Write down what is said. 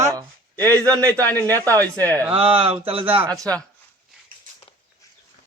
এই জন্যই তো আইনের নেতা হইছে। হ্যাঁ, তাহলে যা। আচ্ছা।